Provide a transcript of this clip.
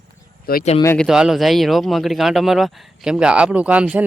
તો અત્યારે મેં કીધું હાલો જઈએ રોપમાં ઘડીક આંટો મારવા, કેમ કે આપણું કામ છે ને.